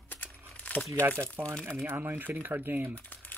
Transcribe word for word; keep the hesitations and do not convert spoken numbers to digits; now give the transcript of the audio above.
Hope you guys have fun in the online trading card game.